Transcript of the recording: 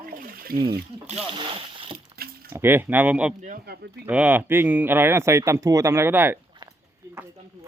โอเคนะผมเอา เดี๋ยวกลับไปปิ้ง เออปิ้งอร่อยนะใส่ตำถั่วตำอะไรก็ได้ กินใส่ตำถั่ว